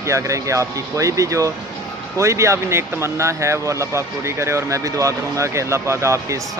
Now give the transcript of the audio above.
किया करें कि आपकी कोई भी आपकी नेक तमन्ना है वो अल्लाह पाक पूरी करे। और मैं भी दुआ करूँगा कि अल्लाह पाक आपकी।